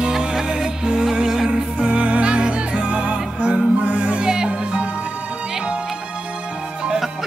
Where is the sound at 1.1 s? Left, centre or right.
Centre.